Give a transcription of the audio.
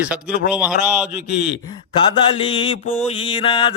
సద్గురు ప్రభు మహారాజుకి కదలిపోయిన.